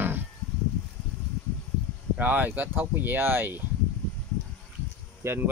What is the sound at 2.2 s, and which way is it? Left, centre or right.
Speech, right.